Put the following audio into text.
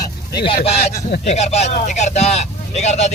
1 5, 1 5, 1 10, 1 10.